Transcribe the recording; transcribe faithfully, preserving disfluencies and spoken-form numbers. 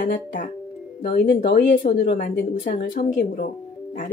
않았다. 너희는 너희의 손으로 만든 우상을 섬김으로 나를